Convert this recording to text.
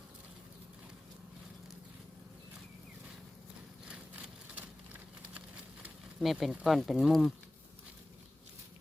แม่เป็นก้อนเป็นมุม